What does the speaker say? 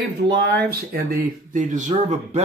Lives, and they deserve a better.